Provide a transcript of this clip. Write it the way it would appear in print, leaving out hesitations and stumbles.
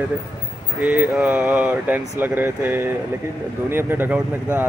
थे कि टेंस लग रहे थे, लेकिन धोनी अपने डगआउट में एकदम।